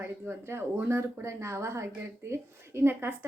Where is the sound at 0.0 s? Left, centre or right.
Right.